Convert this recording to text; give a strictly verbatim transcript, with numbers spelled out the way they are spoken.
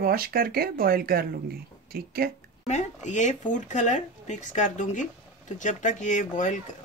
Wash करके boil कर लूँगी, ठीक है। मैं ये food colour mix कर दूंगी, तो जब तक ये बॉईल।